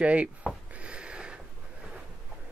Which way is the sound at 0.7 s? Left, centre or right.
Centre.